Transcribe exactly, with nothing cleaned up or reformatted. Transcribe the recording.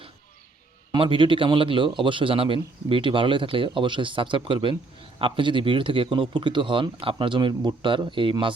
আমার ভিডিওটি কেমন লাগলো অবশ্যই জানাবেন। ভিডিওটি ভালো লেগে থাকলে অবশ্যই সাবস্ক্রাইব করবেন। আপনি যদি ভিডিও থেকে কোনো উপকৃত হন, আপনার জমির ভুট্টার এই মাছ।